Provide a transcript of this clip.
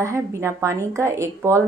है बिना पानी का। एक बॉल।